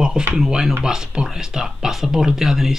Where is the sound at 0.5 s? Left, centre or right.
Centre.